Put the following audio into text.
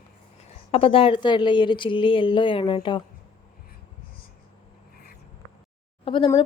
അപ്പോൾ അതാ അടുത്തുള്ള ഈ ഒരു ചില്ലി യെല്ലോ ആണ് കേട്ടോ. അപ്പോൾ നമ്മൾ